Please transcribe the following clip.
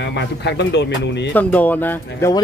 มาทุกครั้งต้องโดนเมนูนี้ ต้องโดนนะเดี๋ยววัน